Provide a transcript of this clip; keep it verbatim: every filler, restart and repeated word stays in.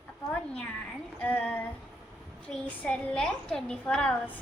അപ്പോൾ ഞാൻ ഫ്രീസറിൽ twenty four hours.